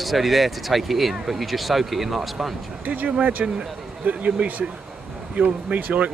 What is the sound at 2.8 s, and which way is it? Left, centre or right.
Speech, right.